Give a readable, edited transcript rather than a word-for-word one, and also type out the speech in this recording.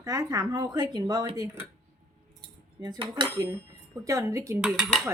ถ้าถามเฮาเคยกินบ่ว่าติ ยังสิบ่เคยกิน พวกเจ้านั่นได้กินดีกว่าพวกข่อย